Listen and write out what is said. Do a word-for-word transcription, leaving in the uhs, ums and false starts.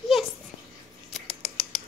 Yes.